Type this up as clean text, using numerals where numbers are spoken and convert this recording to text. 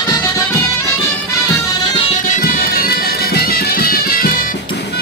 (no speech)